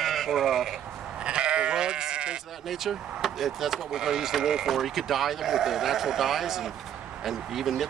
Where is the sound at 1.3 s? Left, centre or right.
Centre.